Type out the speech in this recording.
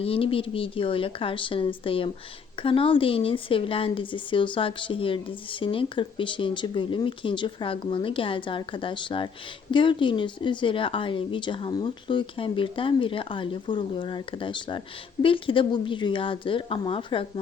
Yeni bir video ile karşınızdayım. Kanal D'nin sevilen dizisi Uzak Şehir dizisinin 45. bölüm 2. fragmanı geldi arkadaşlar. Gördüğünüz üzere Ali ve Cihan mutluyken birdenbire Ali vuruluyor arkadaşlar. Belki de bu bir rüyadır ama fragman.